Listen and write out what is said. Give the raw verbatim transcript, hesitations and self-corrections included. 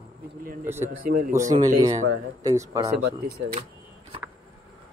उसी में लिए। उसी में लिए हैं, तेईस पड़ा है। तेईस पड़ा है। बत्तीस है अभी।